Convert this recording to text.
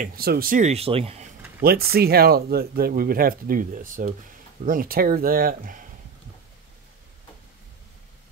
So seriously, let's see how that we would have to do this. So we're going to tear that.